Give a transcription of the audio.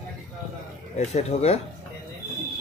ये सेट हो गया।